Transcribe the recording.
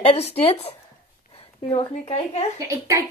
Het is dit. Jullie mogen nu kijken. Ja, ik kijk.